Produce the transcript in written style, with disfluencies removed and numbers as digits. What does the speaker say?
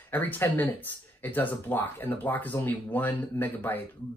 Every 10 minutes, it does a block, and the block is only 1 megabyte.